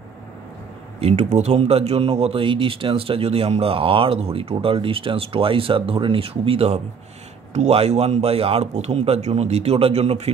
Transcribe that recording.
Into প্রথমটার জন্য কত? এই ডিস্ট্যান্সটা যদি আমরা আর ধরি, total distance twice আর ধরে নিই, সুবিধা হবে। Two I one by R প্রথমটার জন্য, দ্বিতীয়টার জন্য ফিল্ড।